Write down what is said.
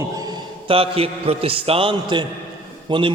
Так як протестанти, вони.